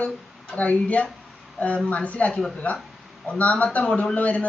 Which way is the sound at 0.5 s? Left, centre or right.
Left.